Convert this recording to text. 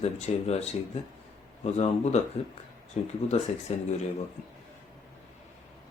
Da bir çevre açıydı. O zaman bu da 40. Çünkü bu da 80'i görüyor bakın.